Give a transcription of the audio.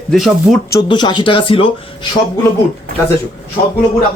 যেসব বুট 1480 টাকা ছিল, সবগুলো বুট কাছে এসো, সবগুলো বুট।